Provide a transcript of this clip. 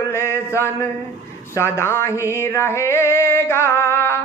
गुलशन सदा ही रहेगा।